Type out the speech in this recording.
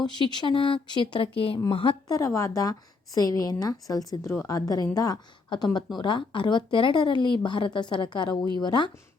ಶಿಕ್ಷಣ ಕ್ಷೇತ್ರಕ್ಕೆ ಮಹತ್ತರವಾದ ಸೇವೆಯನ್ನು ಸಲ್ಲಿಸಿದರು. ಆದ್ದರಿಂದ 1962ರಲ್ಲಿ ಭಾರತ ಸರ್ಕಾರವು ಇವರ